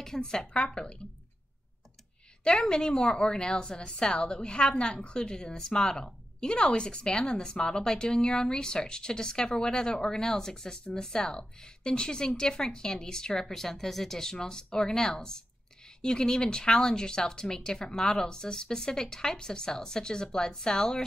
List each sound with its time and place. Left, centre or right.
0.0 s a woman's voice: centre
2.4 s a woman's voice: centre